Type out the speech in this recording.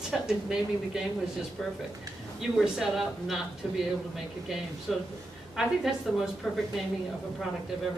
Naming the game was just perfect. You were set up not to be able to make a game. So I think that's the most perfect naming of a product I've ever